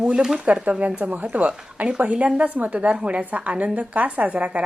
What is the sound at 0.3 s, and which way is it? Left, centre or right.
A woman's voice, right.